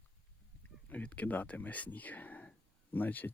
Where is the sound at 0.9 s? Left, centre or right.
Centre.